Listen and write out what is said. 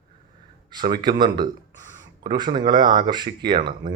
ശ്രമിക്കുന്നുണ്ട്. ഒരുപക്ഷെ നിങ്ങളെ ആകർഷിക്കുകയാണ്.